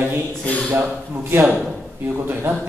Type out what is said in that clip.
に政治が向き合うということになって。